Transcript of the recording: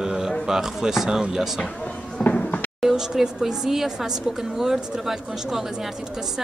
para a reflexão e a ação. Eu escrevo poesia, faço spoken word, trabalho com escolas em arte e educação.